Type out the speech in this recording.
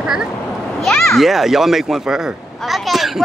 Her? Yeah. Yeah, you all make one for her. Okay.